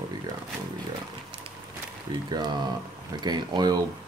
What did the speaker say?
What we got? What we got? We got, again, oil.